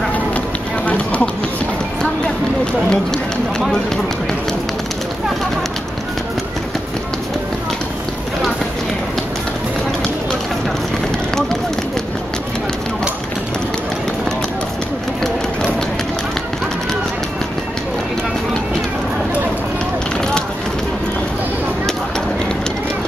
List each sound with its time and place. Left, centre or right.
0.8 s run: left
2.6 s run: centre